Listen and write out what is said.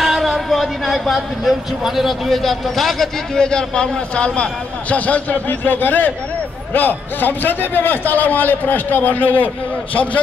अर्को अधिनायकवाद ल्याउँछु भनेर 2000 तथाकथित 2052 सालमा सशस्त्र विद्रोह गरे र संसदीय व्यवस्थालाई उहाँले प्रश्न भन्नुभयो। संसद।